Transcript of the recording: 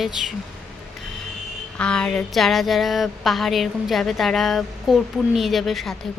আর যারা যারা পাহাড়ে এরকম যাবে তারা কর্পূর নিয়ে যাবে সাথে।